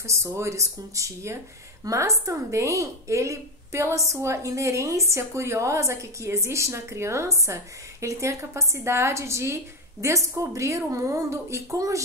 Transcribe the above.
Professores, com tia, mas também ele, pela sua inerência curiosa que existe na criança, ele tem a capacidade de descobrir o mundo e